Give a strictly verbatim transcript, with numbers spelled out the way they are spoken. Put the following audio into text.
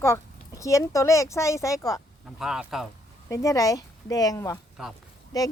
ก็เขียนตัวเลขใส่ใส่เกาะ น้ำผ้าครับ เป็นจังไดแดงบ่ ครับ แดง